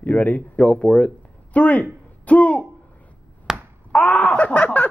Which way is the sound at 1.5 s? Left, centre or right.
Left.